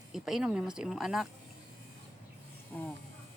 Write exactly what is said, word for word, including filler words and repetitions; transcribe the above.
Ipainom nimo sa imong anak. Oh.